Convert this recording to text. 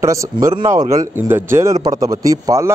actress Mirnaa அவர்கள் இந்த Jailer படத்தை பற்றி பல